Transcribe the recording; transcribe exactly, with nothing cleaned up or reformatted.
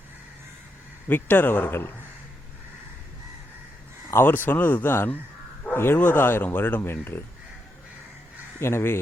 Victor அவர்கள். அவர் சொன்னதுதான் எழுபதாயிரம் வருடம் என்று. எனவே.